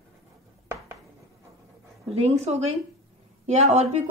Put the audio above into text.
Rings हो गई, या और भी।